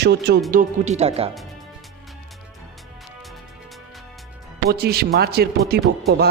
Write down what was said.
114 কোটি টাকা। 25 মার্চের প্রতিপক্ষ।